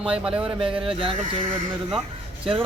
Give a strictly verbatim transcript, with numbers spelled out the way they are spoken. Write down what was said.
മലയോര മേഖലയിലെ ജനങ്ങൾ ചെയ്തു വരുന്നിരുന്ന ചെറുകിട.